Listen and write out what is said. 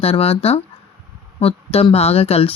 తర్వాత మొత్తం బాగా కలిసి.